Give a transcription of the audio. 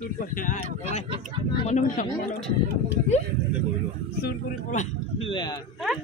মনে মনে থাক, মনে মনে থাক। চুৰ কৰি পলাই।